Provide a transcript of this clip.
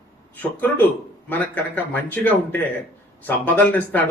శుక్రుడు మనకు కనుక మంచిగా ఉంటే సంపదలను ఇస్తాడు.